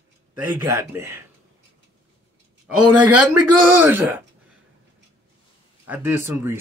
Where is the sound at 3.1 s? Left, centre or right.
Right.